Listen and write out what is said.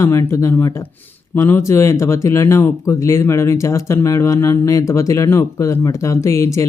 ఆమె అంటుందన్నమాట. మనోజ్ ఎంత బతిలాడినా ఒప్పుకోదు. లేదు మేడం నేను చేస్తాను మేడం అని అన్న ఎంత బతిలాడినా ఒప్పుకోదు అనమాట. దాంతో ఏం చేయాలో.